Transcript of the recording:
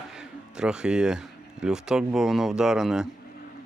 Трохи є люфток, бо воно вдарене.